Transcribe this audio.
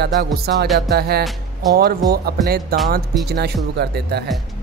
ज़्यादा गुस्सा आ जाता है और वो अपने दांत पीचना शुरू कर देता है।